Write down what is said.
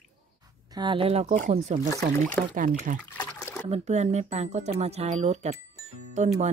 ค่ะแล้วเราก็คนส่วนผสมให้เข้ากันค่ะ เพื่อนๆแม่ปางก็จะมาใช้รดกับ ต้นบอน